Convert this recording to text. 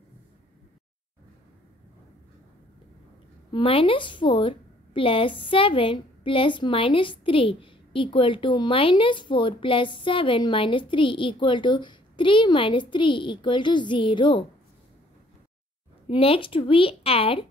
Minus 4 plus 7 plus minus 3 equal to minus 4 plus 7 minus 3 equal to 3 minus 3 equal to 0. Next we add.